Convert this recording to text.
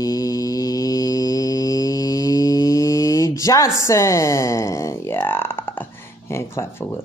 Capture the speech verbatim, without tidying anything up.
Johnson. Yeah. Hand clap for Willie.